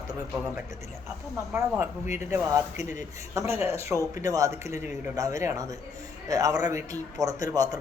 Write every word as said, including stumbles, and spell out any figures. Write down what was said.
ബാത്റൂമിൽ പോകാൻ പറ്റത്തില്ല. അപ്പോൾ നമ്മുടെ വീടിന്റെ വാതിൽക്കലൊരു, നമ്മുടെ ഷോപ്പിന്റെ വാതിൽക്കലൊരു വീടുണ്ട്. അവരാണത്. അവരുടെ വീട്ടിൽ പുറത്തൊരു ബാത്റൂം.